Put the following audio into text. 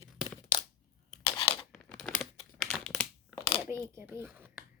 แกะไปอีกแกะไปอีก